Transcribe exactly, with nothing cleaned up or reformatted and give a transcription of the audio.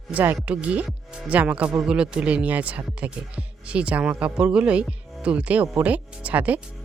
যা একটু গিয়ে জামা কাপড়গুলো তুলে নিয়ে আয় ছাদ থেকে। সেই জামা কাপড়গুলোই তুলতে ওপরে ছাদে।